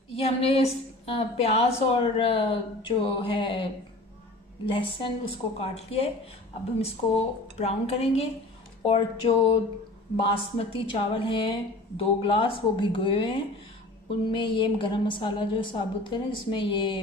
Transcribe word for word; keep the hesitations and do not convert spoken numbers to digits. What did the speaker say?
ये हमने प्याज और जो है लहसुन उसको काट लिया है। अब हम इसको ब्राउन करेंगे। और जो बासमती चावल हैं दो ग्लास वो भिगोए हुए हैं, उनमें ये गरम मसाला जो साबुत है ना, जिसमें ये।